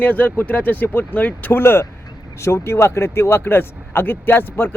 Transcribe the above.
जर कुत्र्याचं शेपूट नळीत ठेवलं, शेवटी वाकडं ते वाकडंच. अगदी त्याच प्रकार.